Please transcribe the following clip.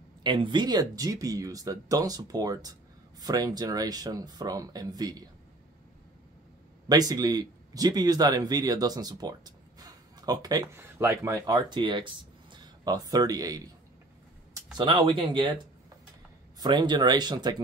NVIDIA GPUs that don't support frame generation from NVIDIA. Basically, GPUs that NVIDIA doesn't support, okay? Like my RTX 3080. So now we can get frame generation.